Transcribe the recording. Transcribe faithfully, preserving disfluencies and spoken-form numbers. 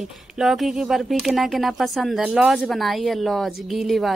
लौकी की बर्फी किना किना पसंद है। लॉज बनाई है, लॉज गीली वाली।